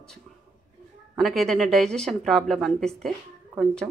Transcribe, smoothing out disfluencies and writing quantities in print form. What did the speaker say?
మనకు ఏదైనా digestion problem అనిపిస్తే కొంచెం.